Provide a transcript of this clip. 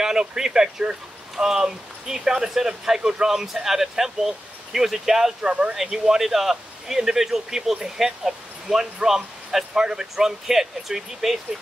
Nagano Prefecture. He found a set of taiko drums at a temple. He was a jazz drummer, and he wanted individual people to hit one drum as part of a drum kit. And so he basically